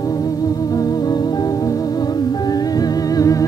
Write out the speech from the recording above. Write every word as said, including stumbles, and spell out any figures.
(no speech)